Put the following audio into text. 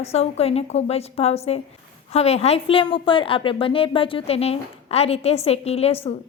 સૌ કોઈને ખૂબ જ ભાવશે. હવે હાઈ ફ્લેમ ઉપર આપણે બંને બાજુ તેને આ રીતે શેકી લેશું.